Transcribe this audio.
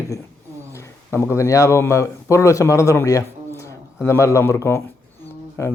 நமக்கு அந்த ஞாபகம் பொருள் வச்சு மறந்துட முடியாது, அந்த மாதிரி இல்லாமல் இருக்கும்.